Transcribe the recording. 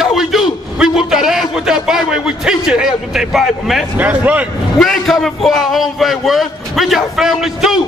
How we do. We whoop that ass with that Bible and we teach it ass with that Bible, man. That's right. We ain't coming for our own vain words. We got families too.